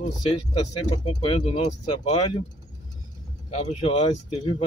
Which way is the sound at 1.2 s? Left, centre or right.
Left.